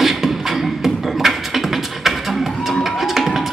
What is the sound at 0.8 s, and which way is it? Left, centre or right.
Beatboxing, centre.